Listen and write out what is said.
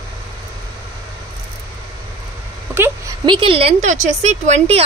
Okay, మీకు length వచ్చేసి 20.